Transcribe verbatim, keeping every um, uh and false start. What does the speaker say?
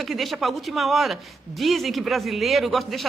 Que deixa para a última hora. Dizem que brasileiro gosta de deixar.